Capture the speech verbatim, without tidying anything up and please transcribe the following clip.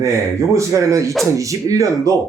네, 이번 시간에는 이천이십일 년도.